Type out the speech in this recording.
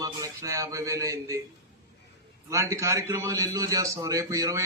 మాకు 1,50,000 అయింది. అలాంటి కార్యక్రమాలు ఎన్నో చేస్తాం. రేపు 20.